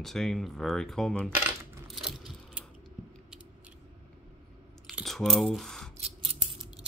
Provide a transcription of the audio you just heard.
Very common. 12.